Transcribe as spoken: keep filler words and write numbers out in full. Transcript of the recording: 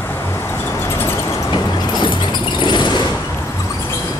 (no speech)